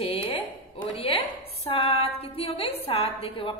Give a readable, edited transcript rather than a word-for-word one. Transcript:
6 और ये 7, कितनी हो गई? 7। देखो।